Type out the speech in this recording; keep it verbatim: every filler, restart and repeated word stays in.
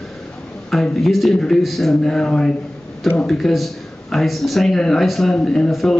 I used to introduce, and now I don't, because I sang it in Iceland, and a fellow.